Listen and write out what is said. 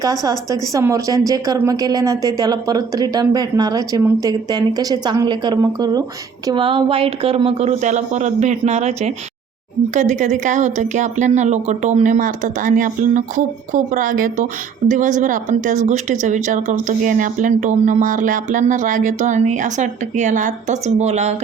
कसं असतं की समोरच्याने जे कर्म केले ना ते त्याला परत रिटर्न भेटणारच आहे. मग ते त्याने कसे चांगले कर्म करू किंवा वाईट कर्म करू, त्याला परत भेटणारच आहे. कधी कधी काय होतं की आपल्यांना लोक टोमणे मारतात आणि आपल्यांना खूप खूप राग येतो. दिवसभर आपण त्याच गोष्टीचा विचार करतो की याने आपल्याला टोमणं मारलं, आपल्यांना राग येतो आणि असं वाटतं की याला आत्ताच बोलावं.